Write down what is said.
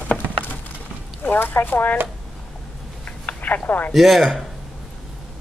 You want check one? Check one. Yeah.